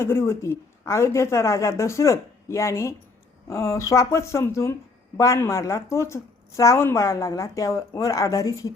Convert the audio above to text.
नगरी होती. अयोध्येचा राजा दशरथ याने स्वापत समजून बाण मारला, तोच श्रावण बाळाला लागला, त्यावर आधारित ही.